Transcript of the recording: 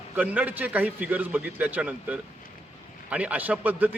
कन्नडचे काही फिगर्स बघितल्याच्या नंतर आणि अशा पद्धती.